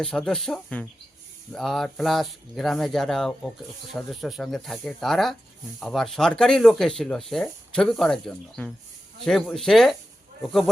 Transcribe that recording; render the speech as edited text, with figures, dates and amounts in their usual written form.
সদস্য আর প্লাস গ্রামে যারা ওকে সদস্যের সঙ্গে থাকে তারা, আবার সরকারি লোক এসেছিল সে ছবি করার জন্য। সে ওকে।